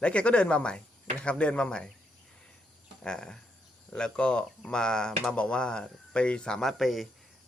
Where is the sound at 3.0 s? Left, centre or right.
Centre.